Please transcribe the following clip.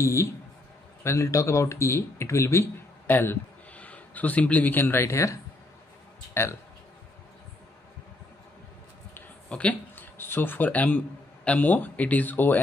E, when we talk about E, it will be L. So simply we can write here L. Okay, so for MO it is ON.